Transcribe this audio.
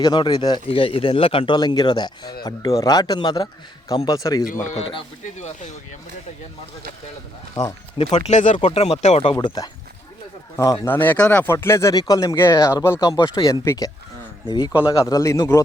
ಈಗ ನೋಡ್ರಿ, ಇದು ಈಗ ಇದೆಲ್ಲ ಕಂಟ್ರೋಲಿಂಗ್ ಇರೋದೆ. ಅಡ್ಡು ರಾಟನ್ ಮಾತ್ರ ಕಂಪಲ್ಸರಿ ಯೂಸ್ ಮಾಡ್ಕೊಳ್ರಿ. ನಾವು ಬಿಟ್ಟಿದ್ವಿ ಸರ್. ಇವಾಗ ಇಮಿಡಿಯೇಟ್ ಆಗಿ ಏನು ಮಾಡ್ಬೇಕಂತ ಹೇಳಿದ್ರೆ? ಹಾಂ, ನೀವು ಫರ್ಟಿಲೈಸರ್ ಕೊಟ್ಟರೆ ಮತ್ತೆ ಹೊರ್ಟೋಗ್ಬಿಡುತ್ತೆ. ಹಾಂ, ನಾನು ಯಾಕಂದರೆ ಆ ಫರ್ಟಿಲೈಸರ್ ಈಕ್ವಲ್ ನಿಮಗೆ herbal compost, NPK ನೀವು ಈಕ್ವಲ್ ಆಗಿ ಅದರಲ್ಲಿ ಇನ್ನೂ ಗ್ರೋತ್.